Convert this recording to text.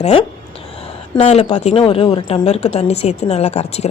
நான் இதில் பார்த்திங்கன்னா ஒரு டம்ளருக்கு தண்ணி சேர்த்து நல்லா கரைச்சிக்கிறேன்.